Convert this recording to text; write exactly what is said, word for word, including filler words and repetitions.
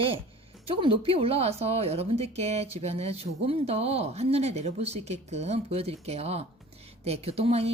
네, 조금 높이 올라와서 여러분들께 주변을 조금 더 한눈에 내려볼 수 있게끔 보여드릴게요. 네, 교통망이.